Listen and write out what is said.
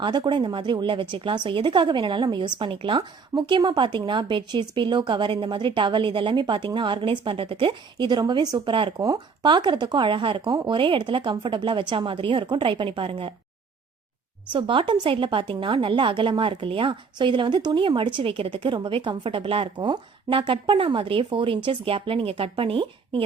அதை கூட இந்த மாதிரி உள்ளே வச்சுக்கலாம். ஸோ எதுக்காக வேணாலும் நம்ம யூஸ் பண்ணிக்கலாம். முக்கியமாக பார்த்தீங்கன்னா bedsheets, pillow cover, இந்த மாதிரி டவல் இதெல்லாமே பார்த்தீங்கன்னா ஆர்கனைஸ் பண்ணுறதுக்கு இது ரொம்பவே சூப்பராக இருக்கும். பார்க்குறதுக்கும் அழகாக இருக்கும். ஒரே இடத்துல கம்ஃபர்டபுளாக வச்சா மாதிரியும் இருக்கும். ட்ரை பண்ணி பாருங்கள். ஸோ பாட்டம் சைடில் பார்த்தீங்கன்னா நல்ல அகலமாக இருக்கு இல்லையா? ஸோ இதில் வந்து துணியை மடித்து வைக்கிறதுக்கு ரொம்பவே கம்ஃபர்டபுளாக இருக்கும். நான் கட் பண்ண மாதிரியே 4 இன்ச்சஸ் கேப்பில் நீங்கள் கட் பண்ணி நீங்கள்